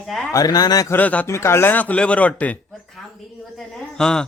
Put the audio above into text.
अरे नाही नाही, खरंच हा तुम्ही काढलाय ना, लय बरं वाटतंय. पर खांब दिली होतं ना. हा.